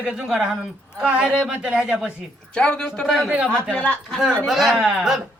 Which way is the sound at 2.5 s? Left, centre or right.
Centre.